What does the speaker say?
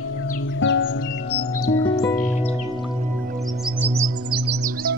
(no speech)